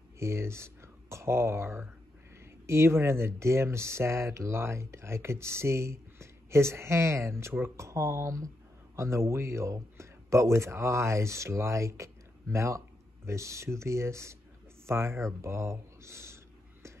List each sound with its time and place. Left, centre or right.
0.2 s speech: right